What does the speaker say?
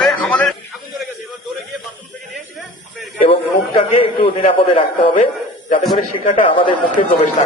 এবং মুখটাকে একটু নিরাপদে রাখতে হবে, যাতে করে শিখাটা আমাদের মুখে প্রবেশ না।